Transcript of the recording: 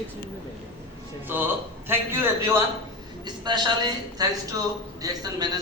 So thank you everyone, especially thanks to DXN manager.